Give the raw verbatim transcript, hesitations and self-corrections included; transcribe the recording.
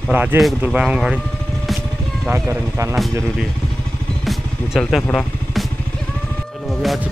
और आज ही एक धुलवाया हूँ गाड़ी, क्या करें, निकालना भी ज़रूरी है। ये चलते हैं थोड़ा। चलो अभी आ चुके।